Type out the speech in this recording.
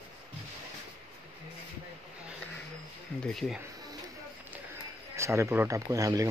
देखिए सारे प्रोडक्ट आपको यहाँ मिलेंगे।